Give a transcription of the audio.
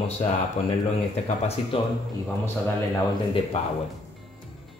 Vamos a ponerlo en este capacitor y vamos a darle la orden de power.